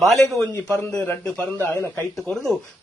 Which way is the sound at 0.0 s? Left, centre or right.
Centre.